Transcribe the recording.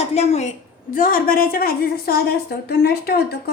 घातल्यामुळे जो हरभऱ्याच्या भाजीचा स्वाद असतो तो नष्ट होतो.